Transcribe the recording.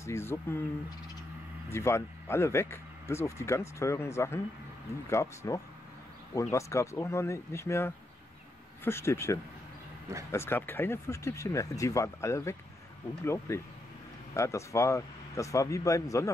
Die Suppen, die waren alle weg, bis auf die ganz teuren Sachen, die gab es noch. Und was gab es auch noch nicht mehr? Fischstäbchen. Es gab keine Fischstäbchen mehr, die waren alle weg. Unglaublich. Ja, das war wie beim Sonder.